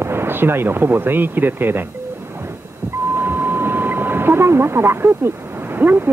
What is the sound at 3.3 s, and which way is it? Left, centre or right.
Speech, right.